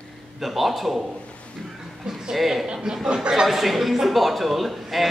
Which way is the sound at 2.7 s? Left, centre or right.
Centre.